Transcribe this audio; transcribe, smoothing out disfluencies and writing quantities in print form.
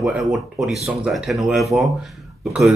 Whatever, all these songs out of 10 or whatever, because.